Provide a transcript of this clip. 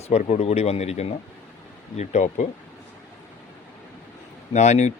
വർക്കോട് കൂടി വന്നിരിക്കുന്ന ഈ ടോപ്പ്.